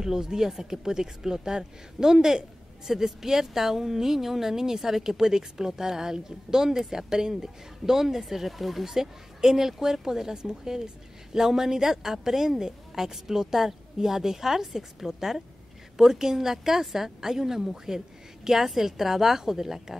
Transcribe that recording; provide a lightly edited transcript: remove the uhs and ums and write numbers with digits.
Los días a que puede explotar. ¿Dónde se despierta un niño, una niña y sabe que puede explotar a alguien? ¿Dónde se aprende? ¿Dónde se reproduce? En el cuerpo de las mujeres. La humanidad aprende a explotar y a dejarse explotar porque en la casa hay una mujer que hace el trabajo de la casa.